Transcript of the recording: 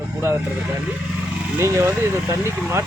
கூடாதுன்றதுக்காண்டி நீங்கள் வந்து இது தண்ணிக்கு மாற்றி.